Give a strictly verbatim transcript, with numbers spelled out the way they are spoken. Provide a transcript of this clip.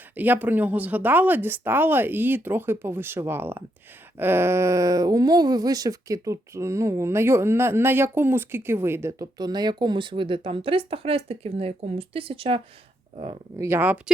Я про нього згадала, дістала і трохи повишивала. Е, умови вишивки тут, ну, на, на, на якому скільки вийде. Тобто на якомусь вийде там триста хрестиків, на якомусь тисяча. Е, я.